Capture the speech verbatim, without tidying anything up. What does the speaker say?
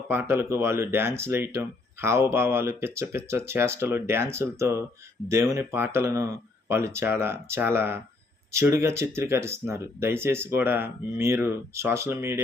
పాటలకు వాళ్ళు డ్యాన్సులు వేయటం, హావభావాలు, పిచ్చ పిచ్చ చేష్టలు, డ్యాన్సులతో దేవుని పాటలను వాళ్ళు చాలా చాలా చెడుగా చిత్రీకరిస్తున్నారు. దయచేసి కూడా మీరు సోషల్ మీడియా.